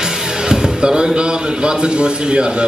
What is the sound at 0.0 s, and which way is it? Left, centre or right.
Music, centre.